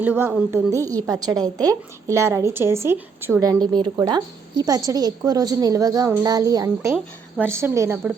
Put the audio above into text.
నిలువ ఉంటుంది ఈ పచ్చడి అయితే. ఇలా రెడీ చేసి చూడండి మీరు కూడా. ఈ పచ్చడి ఎక్కువ రోజులు నిల్వగా ఉండాలి అంటే వర్షం లేనప్పుడు.